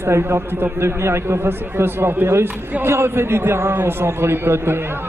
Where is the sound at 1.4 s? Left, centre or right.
Right.